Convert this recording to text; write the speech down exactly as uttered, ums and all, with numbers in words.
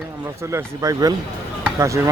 আমরা চলে আসছি বাইবেল খাসির।